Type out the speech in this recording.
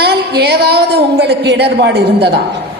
ஏதாவது உங்களுக்கு இடர்பாடு இருந்ததா?